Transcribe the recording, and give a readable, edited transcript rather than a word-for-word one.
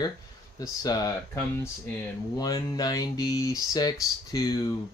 This comes in 196 to